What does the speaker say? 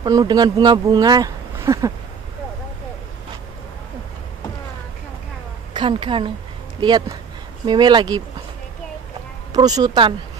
Penuh dengan bunga-bunga. Kan, lihat Meme lagi perusutan.